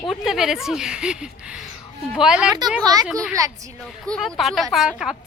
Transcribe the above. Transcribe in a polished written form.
উঠতে পেরেছি। ভয় লাগছে, ভয় খুব লাগছিল, খুব পাটা পা কাঁপছে।